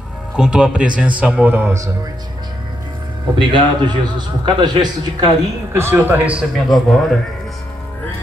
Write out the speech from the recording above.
Com tua presença amorosa. Obrigado, Jesus, por cada gesto de carinho que o Senhor está recebendo agora.